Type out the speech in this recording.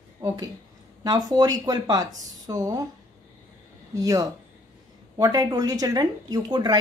Okay, now 4 equal parts. So here, what I told you children, you could write.